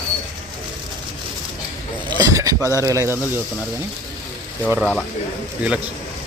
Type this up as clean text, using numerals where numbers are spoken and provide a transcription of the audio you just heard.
16,500 చెబుతున్నారు కానీ ఎవరు రాలా. డీలక్స్.